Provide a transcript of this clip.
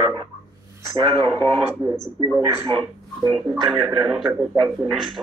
Sleda okolnosti, očekivali smo da je pitanje trenutaka kad će ništa.